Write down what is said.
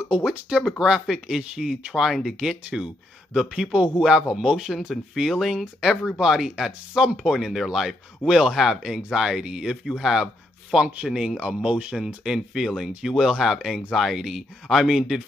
Which demographic is she trying to get to? The people who have emotions and feelings? Everybody at some point in their life will have anxiety. If you have functioning emotions and feelings, you will have anxiety. I mean, did